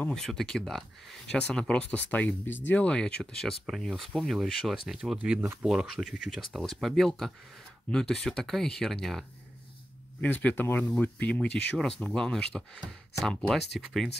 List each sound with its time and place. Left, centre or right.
0.1 s speech: centre
6.6 s speech: centre
10.2 s speech: centre